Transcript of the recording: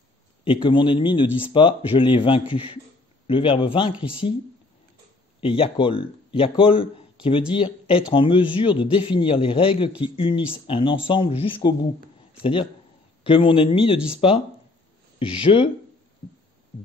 Et que mon ennemi ne dise pas « je l'ai vaincu ». Le verbe vaincre ici est yakol. Yakol qui veut dire être en mesure de définir les règles qui unissent un ensemble jusqu'au bout. C'est-à-dire que mon ennemi ne dise pas « je